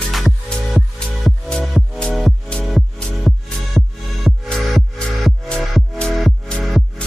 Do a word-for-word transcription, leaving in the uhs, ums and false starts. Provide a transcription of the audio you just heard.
(no speech)